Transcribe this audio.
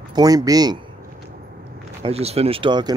Point being, I just finished talking.